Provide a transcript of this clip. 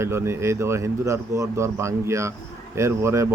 নি। এই দেখো হিন্দুরার ঘর দ্বার ভাঙ্গিয়া এরপরে।